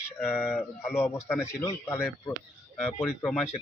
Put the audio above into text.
ভালো অবস্থানে ছিল, কালের পরিক্রমায়।